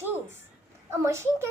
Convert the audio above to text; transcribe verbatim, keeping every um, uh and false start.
Machines. A machine can